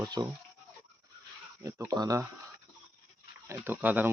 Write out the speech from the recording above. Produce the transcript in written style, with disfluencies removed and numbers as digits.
এত কাদা, এত কাদার।